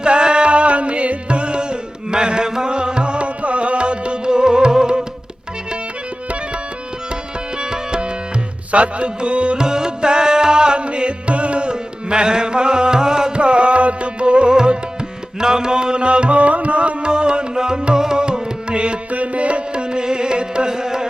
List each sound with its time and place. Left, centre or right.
0.0 s music: right
7.6 s tabla: right
8.7 s music: right
9.6 s music: right
11.7 s music: right
13.3 s music: right
14.5 s music: right
17.1 s music: right
19.1 s music: right
19.7 s carnatic music: right